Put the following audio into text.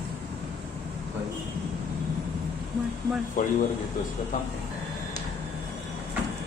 फळीवर घेतोस का? थांब.